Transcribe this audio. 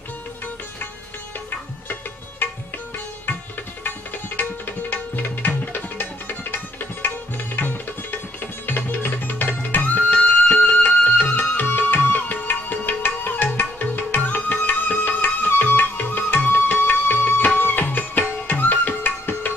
(no speech)